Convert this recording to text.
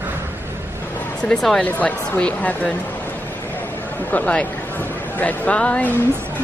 So this aisle is like sweet heaven. We've got like red vines.